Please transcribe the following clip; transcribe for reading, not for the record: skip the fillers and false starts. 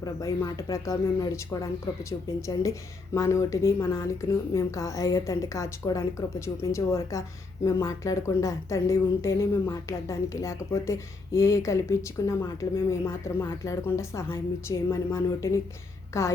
ప్రభా, ఈ మాట ప్రకారం మేము నడుచుకోవడానికి కృప చూపించండి. మా నోటిని మా నాలుకను మేము అయ్యా తండ్రి కాచుకోవడానికి కృప చూపించి, ఊరక మేము మాట్లాడకుండా తండ్రి ఉంటేనే మేము మాట్లాడడానికి, లేకపోతే ఏ కల్పించుకున్న మాటలు మేము ఏమాత్రం మాట్లాడకుండా సహాయం చేయమని మా నోటిని.